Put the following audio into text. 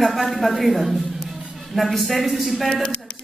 Αγαπά την πατρίδα του, να πιστεύει στις υπέρτατες αξίες.